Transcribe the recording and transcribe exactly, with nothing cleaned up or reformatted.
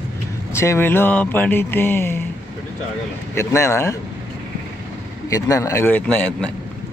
చెవిలో పడితే ఎత్నానా ఎత్నానా అగో ఎత్నా ఎత్నా.